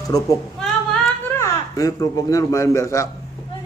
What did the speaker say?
Kerupuk. Ini kerupuknya lumayan biasa.